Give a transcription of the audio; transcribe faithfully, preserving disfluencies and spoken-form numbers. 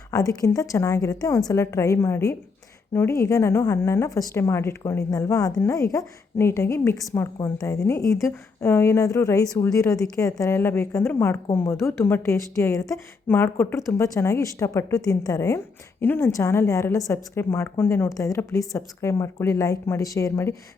ಅದಕ್ಕಿಂತ ಚೆನ್ನಾಗಿರುತ್ತೆ. ಒಂದು ಸಲ ಟ್ರೈ ಮಾಡಿ ನೋಡಿ. ಈಗ ನಾನು ಅನ್ನನ ಫಸ್ಟೇ ಮಾಡಿಟ್ಕೊಂಡಿದ್ನಲ್ವ, ಅದನ್ನು ಈಗ ನೀಟಾಗಿ ಮಿಕ್ಸ್ ಮಾಡ್ಕೊತಾ ಇದ್ದೀನಿ. ಇದು ಏನಾದರೂ ರೈಸ್ ಉಳಿದಿರೋದಕ್ಕೆ ಆ ಥರ ಎಲ್ಲ ಬೇಕಂದ್ರೂ ಮಾಡ್ಕೊಬೋದು, ತುಂಬ ಟೇಸ್ಟಿಯಾಗಿರುತ್ತೆ. ಮಾಡಿಕೊಟ್ರು ತುಂಬ ಚೆನ್ನಾಗಿ ಇಷ್ಟಪಟ್ಟು ತಿಂತಾರೆ. ಇನ್ನು ನನ್ನ ಚಾನಲ್ ಯಾರೆಲ್ಲ ಸಬ್ಸ್ಕ್ರೈಬ್ ಮಾಡ್ಕೊಂಡೇ ನೋಡ್ತಾ ಇದ್ದೀರಾ, ಪ್ಲೀಸ್ ಸಬ್ಸ್ಕ್ರೈಬ್ ಮಾಡ್ಕೊಳ್ಳಿ, ಲೈಕ್ ಮಾಡಿ, ಶೇರ್ ಮಾಡಿ.